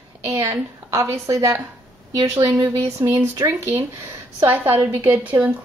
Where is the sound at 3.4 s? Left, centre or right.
Right.